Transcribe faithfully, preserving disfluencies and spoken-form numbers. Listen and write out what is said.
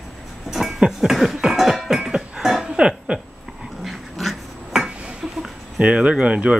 Yeah, they're gonna enjoy.